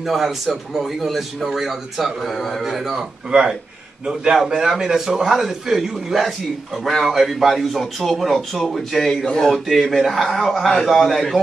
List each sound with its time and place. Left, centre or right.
0.0 s a man's voice: centre
3.3 s a man's voice: right; by 9.2 s centre
9.2 s speech: centre
9.5 s a man's voice: centre